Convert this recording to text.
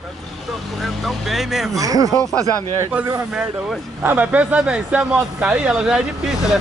Tô correndo tão bem, meu irmão. Vamos fazer a merda. Vou fazer uma merda hoje. Ah, mas pensa bem, se a moto cair, ela já é de pista, ela é